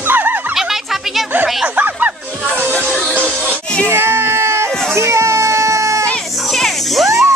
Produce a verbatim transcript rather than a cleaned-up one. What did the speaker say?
Am I tapping it right? Cheers! Cheers! Cheers!